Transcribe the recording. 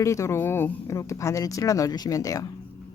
걸리도록 이렇게 바늘을 찔러 넣어 주시면 돼요.